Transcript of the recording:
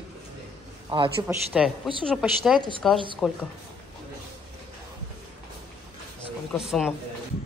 А что посчитает? Пусть уже посчитает и скажет, сколько. Сколько сумма.